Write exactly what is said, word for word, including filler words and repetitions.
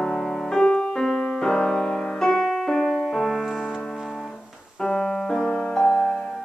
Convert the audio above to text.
(no speech)